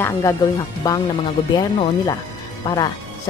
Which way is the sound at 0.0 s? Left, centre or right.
Centre.